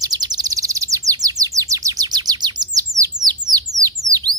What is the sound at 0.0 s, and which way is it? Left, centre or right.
Chirp, centre.